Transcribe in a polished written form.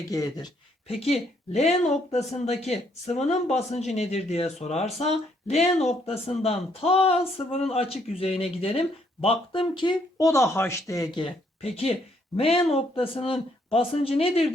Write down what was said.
Peki L noktasındaki sıvının basıncı nedir diye sorarsa L noktasından ta sıvının açık yüzeyine giderim. Baktım ki o da HDG. Peki M noktasının basıncı nedir?